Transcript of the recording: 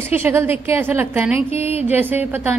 इसकी शक्ल देख के ऐसा लगता है ना कि जैसे पता